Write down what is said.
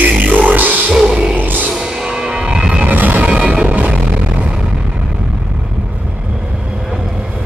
In your souls.